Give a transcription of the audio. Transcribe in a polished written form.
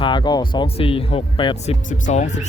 คาก็ 2 4 6 8 10 12